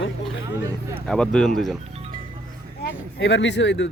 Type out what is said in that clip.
আবার দুজন দুজন। এবার মিস।